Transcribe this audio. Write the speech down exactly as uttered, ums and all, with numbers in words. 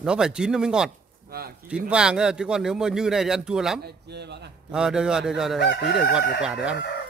Nó phải chín nó mới ngọt. Chín vàng ấy, chứ còn nếu mà như này thì ăn chua lắm. Ờ, được rồi, được rồi, được rồi. Tí để gọt một quả để ăn.